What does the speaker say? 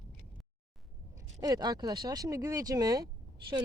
Evet arkadaşlar, şimdi güvecimi şöyle